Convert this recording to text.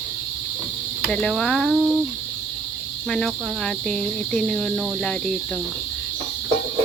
Dalawang manok ang ating itinunula dito.